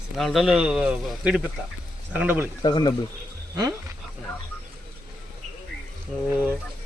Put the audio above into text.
4 రోజులు పీడిపిస్తా సగం డబ్బులు. సగం డబ్బులు. నువ్వు.